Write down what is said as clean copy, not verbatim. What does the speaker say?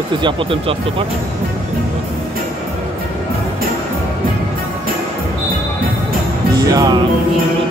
Decyzja, potem czas cofać? Ja.